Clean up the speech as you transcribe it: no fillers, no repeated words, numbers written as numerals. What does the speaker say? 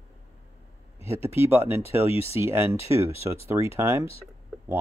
Hit the P button until you see N2. So it's 3 times. 1,